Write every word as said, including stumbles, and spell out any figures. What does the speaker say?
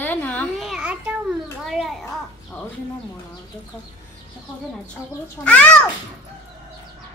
Nè. Mẹ ở trong mỏ lại ạ. Ở trên nó mỏ là cho con. Cho con cái này cho cái lúc cho.